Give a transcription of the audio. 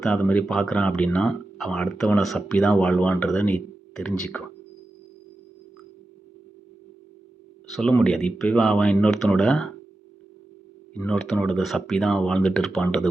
அது மாதிரி பார்க்குறான் அப்படின்னா அவன் அடுத்தவனை சப்பி தான் வாழ்வான்றதை நீ தெரிஞ்சிக்கோ. சொல்ல முடியாது, இப்போவே அவன் இன்னொருத்தனோடதை சப்பி தான் வாழ்ந்துட்டு இருப்பான்றது.